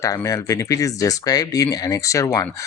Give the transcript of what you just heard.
Terminal benefit is described in Annexure 1.